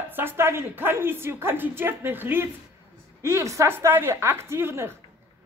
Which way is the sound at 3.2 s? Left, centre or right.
Right.